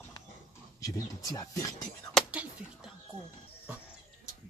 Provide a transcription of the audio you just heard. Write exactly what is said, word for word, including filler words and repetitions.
Je viens te dire la vérité maintenant. Quelle vérité encore? Ah.